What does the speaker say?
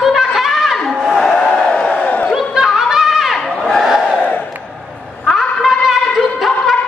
আছেন? যুদ্ধ হবে। আপনাদের যুদ্ধ।